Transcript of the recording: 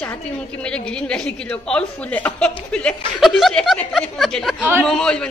चाहती हूँ कि मेरे ग्रीन वैली के लोग और फूले और फूले, इसलिए मैंने उनके लिए मोमोज।